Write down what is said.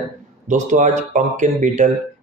दोस्तों, आज pumpkin beetle.